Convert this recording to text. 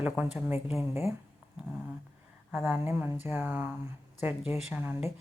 కొంచెం మిగిలిండే దాన్ని మంచిగా సెట్ చేశానండి.